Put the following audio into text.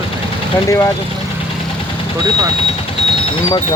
थंडी वाजत नाही? थोडीफार. मग.